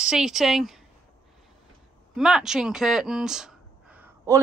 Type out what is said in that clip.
Seating, matching curtains, all.